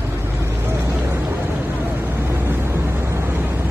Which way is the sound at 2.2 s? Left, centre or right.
Right.